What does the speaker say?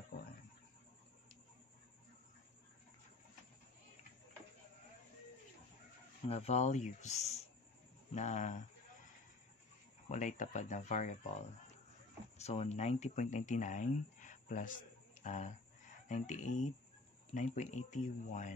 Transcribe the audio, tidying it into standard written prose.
Mga values na walay tapad na variable. So 90.99 plus 98, 9.81.